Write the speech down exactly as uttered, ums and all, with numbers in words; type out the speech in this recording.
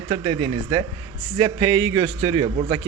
Enter dediğinizde size P'yi gösteriyor. Buradaki.